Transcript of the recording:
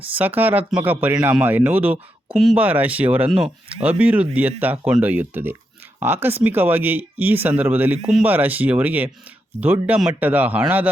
ಸಕಾರಾತ್ಮಕ ಪರಿಣಾಮ ಎನ್ನುವುದು ಕುಂಭ ರಾಶಿಯವರನ್ನು ಅಭಿವೃದ್ಧಿಯತ್ತ ಕೊಂಡೊಯ್ಯುತ್ತದೆ. ಆಕಸ್ಮಿಕವಾಗಿ ಈ ಸಂದರ್ಭದಲ್ಲಿ ಕುಂಭ ರಾಶಿಯವರಿಗೆ ದೊಡ್ಡ ಮಟ್ಟದ ಹಣದ.